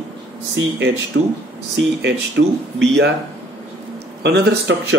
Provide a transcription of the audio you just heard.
CH2 CH2 Br. Another structure.